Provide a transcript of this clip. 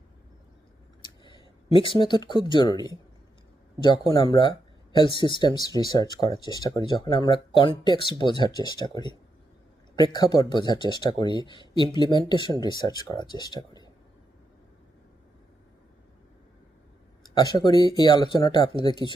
Mixed method খুব জরুরি যখন আমরা health systems research করার চেষ্টা করি, যখন আমরা কনটেক্সট বোঝার চেষ্টা করি, প্রেক্ষাপট বোঝার চেষ্টা করি, ইমপ্লিমেন্টেশন রিসার্চ করার চেষ্টা করি। আশা করি এই আলোচনাটা আপনাদের কিছু